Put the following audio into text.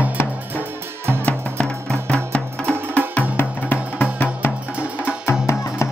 (no speech)